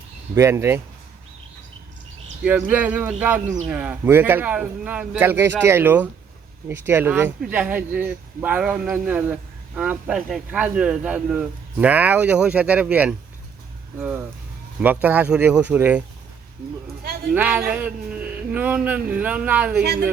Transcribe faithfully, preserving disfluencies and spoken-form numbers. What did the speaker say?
বিয়ান রে। মুই কাল কালকে ইষ্টি আইলো, ইষ্টি আইলো যে। পিঠা খাইছে বারো না পেটে খাজে দাদু। না, ওই যে হইছে তারে বিয়ান। বক্তার হাসুরে হসুরে। না, নুন না।